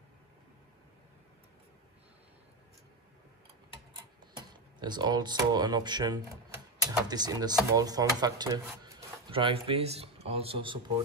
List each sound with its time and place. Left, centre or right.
4.4 s speech: centre